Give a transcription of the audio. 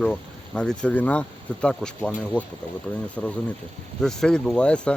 Що навіть ця війна — це також плани Господа, ви повинні це розуміти. Це все відбувається.